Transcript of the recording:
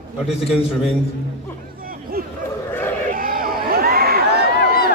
30 seconds remain.